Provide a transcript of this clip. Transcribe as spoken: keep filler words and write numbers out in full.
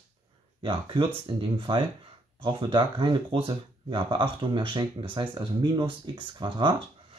ja, kürzt in dem Fall, brauchen wir da keine große, ja, Beachtung mehr schenken. Das heißt also minus x Quadrat.